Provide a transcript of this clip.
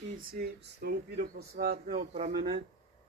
Vstoupí do posvátného pramene.